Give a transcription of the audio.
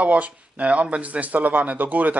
Całość. On będzie zainstalowany do góry.